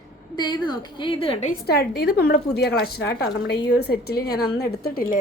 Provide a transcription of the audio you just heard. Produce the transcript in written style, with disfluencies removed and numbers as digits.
ഇത് നോക്കിക്കേ, ഇത് കണ്ടോ ഈ സ്റ്റഡ്, ഇത് നമ്മുടെ പുതിയ കളക്ഷനാണ് കേട്ടോ. നമ്മുടെ ഈ ഒരു സെറ്റിൽ ഞാൻ അന്ന് എടുത്തിട്ടില്ല.